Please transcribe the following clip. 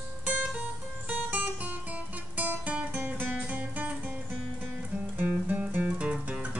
(no speech)